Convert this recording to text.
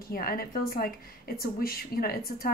here, and it feels like it's a wish, you know, it's a